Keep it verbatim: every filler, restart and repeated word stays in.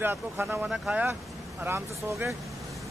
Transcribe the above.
रात को खाना वाना खाया, आराम से सो गए।